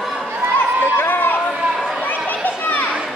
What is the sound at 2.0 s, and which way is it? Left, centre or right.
Children playing, left.